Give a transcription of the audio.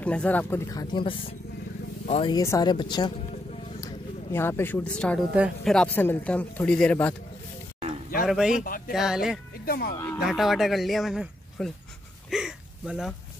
नज़र आपको दिखाती हैं बस। और ये सारे बच्चे यहाँ पे शूट स्टार्ट होता है, फिर आपसे मिलते हैं हम थोड़ी देर बाद। और भाई क्या हाल है? घाटा वाटा कर लिया मैंने फुल बना।